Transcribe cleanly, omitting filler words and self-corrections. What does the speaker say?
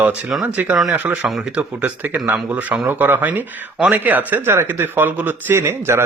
ছিল না, যে কারণে আসলে সংগৃহীত ফুটেজ থেকে নামগুলো সংগ্রহ করা হয়নি। অনেকে আছে যারা কিন্তু এই ফলগুলো চেনে, যারা।